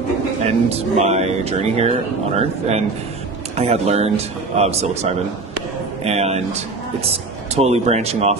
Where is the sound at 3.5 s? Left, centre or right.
Centre.